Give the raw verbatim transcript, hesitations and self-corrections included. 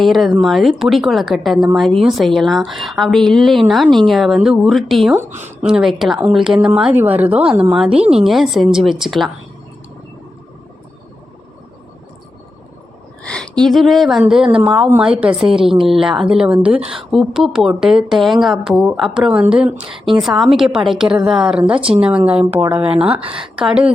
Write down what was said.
செய்கிறது மாதிரி புடி கொழுக்கட்டை அந்த மாதிரியும் செய்யலாம். அப்படி இல்லைன்னா நீங்கள் வந்து உருட்டியும் வைக்கலாம். உங்களுக்கு எந்த மாதிரி வருதோ அந்த மாதிரி நீங்கள் செஞ்சு வச்சுக்கலாம். இதுவே வந்து அந்த மாவு மாதிரி பிசைகிறீங்கள்ல, அதில் வந்து உப்பு போட்டு தேங்காய் பூ, அப்புறம் வந்து நீங்கள் சாமிக்கு படைக்கிறதா இருந்தால் சின்ன வெங்காயம் போட வேணாம், கடுகு.